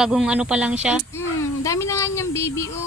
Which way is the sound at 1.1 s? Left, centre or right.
Centre.